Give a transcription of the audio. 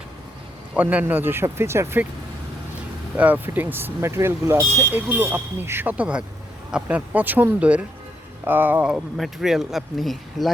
অন্যান্য যেসব ফিটিংস ম্যাটেরিয়ালগুলো আছে, এগুলো আপনি শতভাগ আপনার পছন্দের ম্যাটেরিয়াল আপনি।